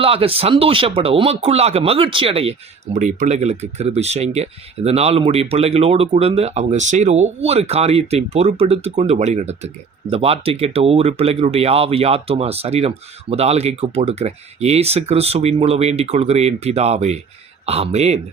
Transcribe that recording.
சந்தோஷப்பட, உமக்குள்ளாக மகிழ்ச்சி அடைய உம்முடைய பிள்ளைகளுக்கு கிருபை செய்யுங்க. இந்த நாள் உம்முடைய பிள்ளைகளோடு கூட அவங்க செய்கிற ஒவ்வொரு காரியத்தையும் பொறுப்பெடுத்து கொண்டு வழி நடத்துங்க. இந்த வார்த்தை கேட்ட ஒவ்வொரு பிள்ளைகளுடைய ஆவி, ஆத்துமா, சரீரம் உமது ஆளுகைக்கு கொடுக்கிற இயேசு கிறிஸ்துவின் மூலம் வேண்டிக் கொள்கிறேன் பிதாவே, ஆமேன்.